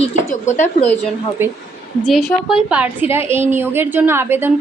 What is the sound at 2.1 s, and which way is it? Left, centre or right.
A woman's voice, centre.